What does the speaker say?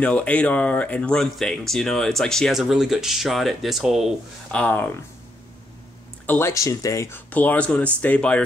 Adar and run things. You know, it's like she has a really good shot at this whole election thing. Pilar's going to stay by her.